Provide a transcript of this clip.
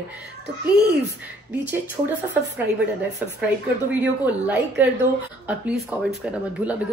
तो प्लीज नीचे छोटा सा सब्सक्राइब बटन है, सब्सक्राइब कर दो, वीडियो को लाइक कर दो और प्लीज कमेंट्स करना मत भूलना।